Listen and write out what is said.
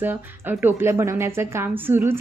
टोपलं बनवण्याचं काम सुरूच.